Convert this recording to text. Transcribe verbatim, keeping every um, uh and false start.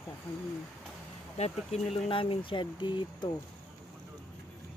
Sa kanya. Dati kinulong namin siya dito.